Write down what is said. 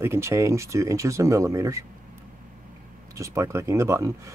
It can change to inches and millimeters just by clicking the button.